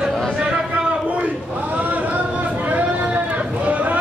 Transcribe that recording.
Això no acaba avui!